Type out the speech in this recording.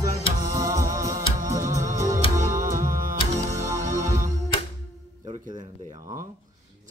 파 이렇게 되는데요.